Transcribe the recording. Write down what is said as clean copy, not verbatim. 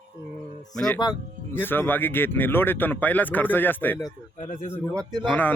सहभाग घेत नाही. सहभागी घेत नाही, लोड येतो ना, पहिलाच खर्च लोड येतो जास्त आहे. पहिला तो. पहिलाच येतो. सुरुवातीला. हो ना.